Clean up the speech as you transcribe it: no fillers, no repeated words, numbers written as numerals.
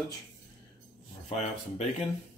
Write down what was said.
We're gonna fry up some bacon.